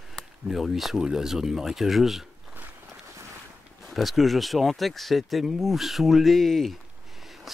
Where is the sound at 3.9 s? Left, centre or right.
Centre.